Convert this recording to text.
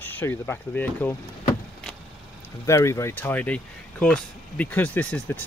Show you the back of the vehicle. Very, very tidy. Of course, because this is the